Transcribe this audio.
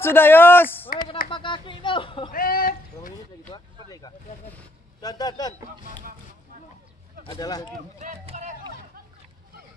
Sudah, Yos. Woi, kenapa kaki tu? Berapa minit lagi tu? Cepat lagi kah? Dan, dan, dan. Adalah.